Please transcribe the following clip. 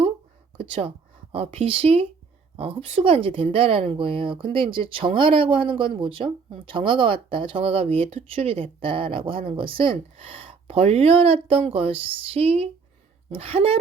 그쵸? 빛이 흡수가 이제 된다라는 거예요. 근데 이제 정화라고 하는 건 뭐죠? 정화가 왔다. 정화가 위에 투출이 됐다라고 하는 것은 벌려놨던 것이 하나로.